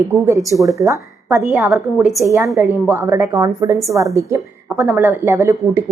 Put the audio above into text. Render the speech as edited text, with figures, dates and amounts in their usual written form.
ലഘൂകരിച്ചു കൊടുക്കുക. പതിയെ അവർക്കും കൂടി ചെയ്യാൻ കഴിയുമ്പോൾ അവരുടെ കോൺഫിഡൻസ് വർദ്ധിക്കും. അപ്പോൾ നമ്മൾ ലെവൽ കൂട്ടി.